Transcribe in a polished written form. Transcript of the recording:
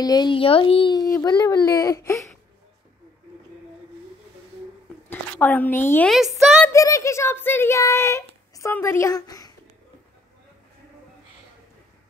ले लिया ही, बल्ले बल्ले। और हमने ये सौंदर्य की शॉप से लिया है, सौंदर्य।